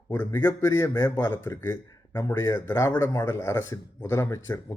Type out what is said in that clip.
ஒரு மிகப்பெரிய மேம்பாலத்திற்கு நம்முடைய திராவிட மாடல் அரசின் முதலமைச்சர்.